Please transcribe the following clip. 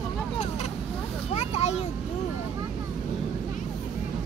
What are you doing?